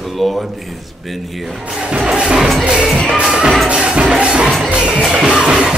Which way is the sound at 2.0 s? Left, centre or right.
Centre.